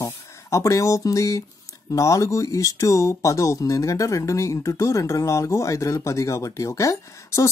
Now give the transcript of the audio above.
అప్పుడు ఏమవుతుంది? 4:10 అవుతుంది. ఎందుకంటే 2ని ఇంటూ 2, 2 2 4, 5 2 10 కాబట్టి. Okay, so.